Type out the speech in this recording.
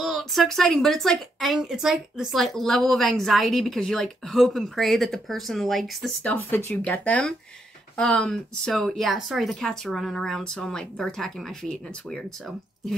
Oh, it's so exciting, but it's like this like level of anxiety because you like hope and pray that the person likes the stuff that you get them. So yeah, sorry, the cats are running around, so I'm like, they're attacking my feet and it's weird. So if